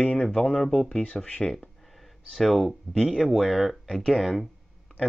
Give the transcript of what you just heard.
Being a vulnerable piece of shit. So be aware again.